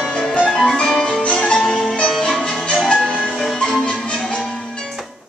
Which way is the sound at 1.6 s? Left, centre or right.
Centre.